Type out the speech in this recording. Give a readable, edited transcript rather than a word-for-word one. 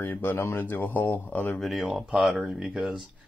But I'm going to do a whole other video on pottery because